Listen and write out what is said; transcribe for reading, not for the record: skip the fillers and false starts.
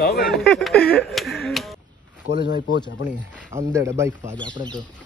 College में पहुंच अपनी अंदर बाइक पा जा अपने तो।